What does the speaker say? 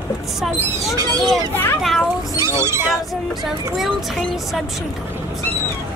They have thousands and thousands of little tiny suction cups.